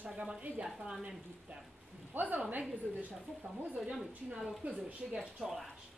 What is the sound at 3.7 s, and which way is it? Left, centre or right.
Speech, centre.